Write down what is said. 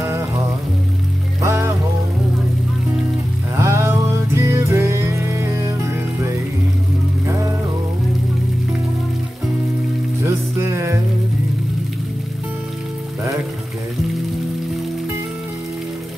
Heart, my home. I would give everything I own just to have you back again.